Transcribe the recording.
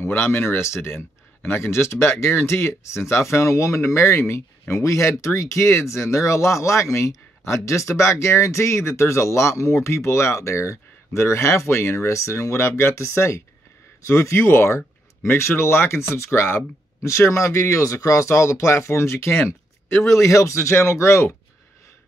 And what I'm interested in. And I can just about guarantee it, since I found a woman to marry me and we had 3 kids and they're a lot like me, I just about guarantee that there's a lot more people out there that are halfway interested in what I've got to say. So if you are, make sure to like and subscribe and share my videos across all the platforms you can. It really helps the channel grow.